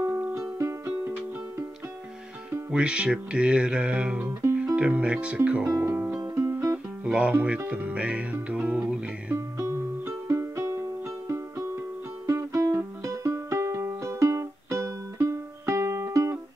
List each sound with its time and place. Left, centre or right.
0.3 s music: right
2.7 s music: centre
4.3 s music: right
4.7 s music: centre
5.7 s music: right
6.1 s music: right
7.1 s speech: centre
7.4 s music: centre
9.3 s music: right